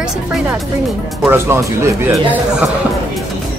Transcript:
Person for that, for me. For as long as you live, yes.